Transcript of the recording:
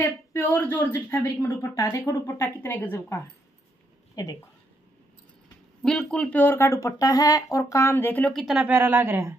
Pure georgette fabric में दुपट्टा, देखो दुपट्टा कितने गजब का है, ये देखो बिल्कुल प्योर का दुपट्टा है और काम देख लो कितना प्यारा लग रहा है।